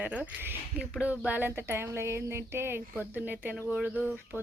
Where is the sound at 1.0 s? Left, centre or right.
Right.